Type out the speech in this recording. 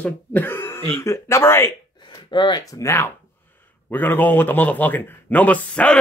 One? 8. Number 8. All right, so now we're going to go on with the motherfucking number 7.